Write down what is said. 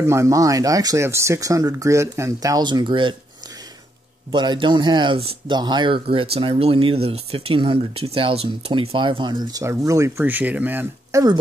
My mind, I actually have 600 grit and 1000 grit, but I don't have the higher grits, and I really needed those 1500, 2000, 2500, so I really appreciate it, man. Everybody.